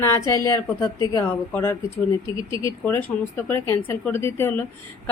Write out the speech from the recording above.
না চাইলে আর কোথার থেকে হবে, করার কিছু নেই। টিকিট টিকিট করে সমস্ত করে ক্যান্সেল করে দিতে হলো।